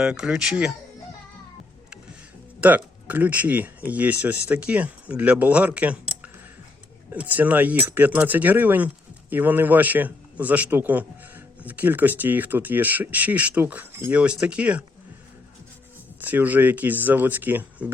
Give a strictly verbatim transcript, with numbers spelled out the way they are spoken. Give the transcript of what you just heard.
Ключі. Так, ключі є ось такі для болгарки. Ціна їх п'ятнадцять гривень, і вони ваші за штуку. В кількості їх тут є шість штук. Є ось такі. Ці вже якісь заводські.